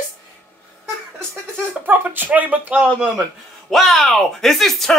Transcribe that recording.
This is a proper Troy McClure moment. Wow, is this